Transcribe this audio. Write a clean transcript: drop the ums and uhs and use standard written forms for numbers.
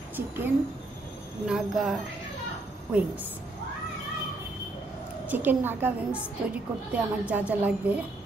Chicken Naga wings. Chicken Naga wings তৈরি করতে আমার যা যা লাগবে।